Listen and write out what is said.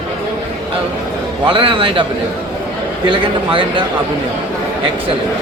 വളരെ നന്നായിട്ട് അഭിനയം. തിലകന്റെ മകന്റെ അഭിനയം എക്സലൻറ്റ്.